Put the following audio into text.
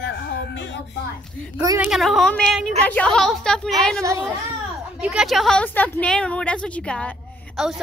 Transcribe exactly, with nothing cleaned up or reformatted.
Girl, you ain't got a whole man. You got your whole stuffed animal. You got your whole stuffed animal. That's what you got. Oh, so.